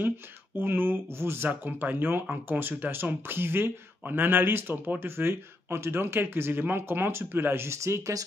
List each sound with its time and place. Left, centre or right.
0.6 s speech: right
1.5 s speech: right